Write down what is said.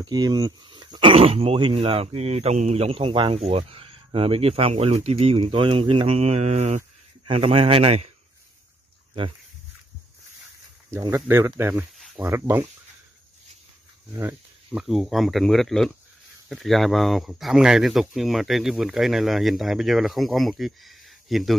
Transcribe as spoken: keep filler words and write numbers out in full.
Cái mô hình là cái trồng giống thông vàng của à, bên cái farm của anh Lùn ti vi của chúng tôi trong cái năm hai không hai hai này. Đây. Giống rất đều, rất đẹp này, quả rất bóng. Đấy. Mặc dù qua một trận mưa rất lớn, rất dài vào khoảng tám ngày liên tục, nhưng mà trên cái vườn cây này là hiện tại bây giờ là không có một cái hiện tượng.